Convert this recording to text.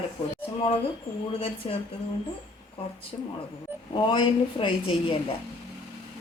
പച്ചമുളക് കൂടുതൽ ചേർത്തത് കൊണ്ട് കുറച്ച് മുളക്. ഓയിൽ ഫ്രൈ ചെയ്യണ്ട.